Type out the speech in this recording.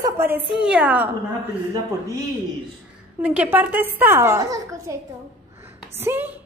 Desaparecía. Una la police. ¿En qué parte estaba? Sí.